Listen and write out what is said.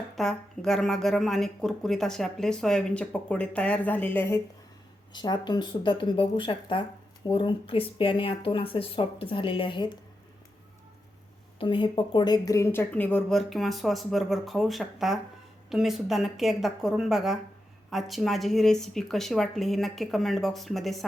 शकता, गरमागरम आणि कुरकुरीत असे आपले सोयाबीनचे पकोडे तयार झालेले आहेत. असे आतून सुद्धा तुम्ही बघू शकता, वरून क्रिस्पी आणि आतून असे सॉफ्ट झालेले आहेत. तुम्ही हे पकोडे ग्रीन चटणीबरोबर किंवा सॉसबरोबर खाऊ शकता. तुम्ही सुद्धा नक्की एकदा करून बघा. आजची माझी ही रेसिपी कशी वाटली हे नक्की कमेंट बॉक्समध्ये सांगा.